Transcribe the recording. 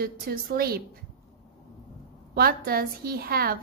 To sleep. What does he have?